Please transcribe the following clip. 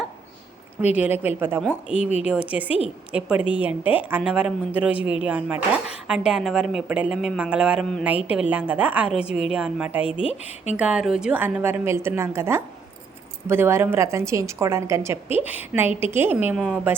వీడియోలోకి వెళ్ళిపోదాము. ఈ వీడియో వచ్చేసి ఎప్పటిది అంటే అన్నవరం ముందు రోజు వీడియో అనమాట. అంటే అన్నవరం ఎప్పుడు వెళ్ళాం, మేము మంగళవారం నైట్ వెళ్ళాం కదా, ఆ రోజు వీడియో అనమాట ఇది. ఇంకా ఆ రోజు అన్నవరం వెళ్తున్నాం కదా, బుధవారం వ్రతం చేయించుకోవడానికి అని చెప్పి నైట్కి మేము బస్.